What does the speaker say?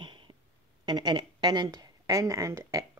N and